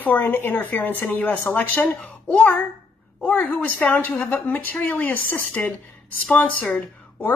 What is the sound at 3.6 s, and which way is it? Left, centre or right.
A woman's voice, left.